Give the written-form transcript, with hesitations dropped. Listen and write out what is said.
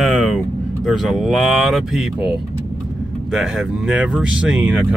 There's a lot of people that have never seen a